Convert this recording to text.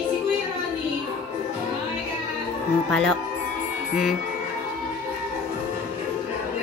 Si Kuya Ronnie. Palo.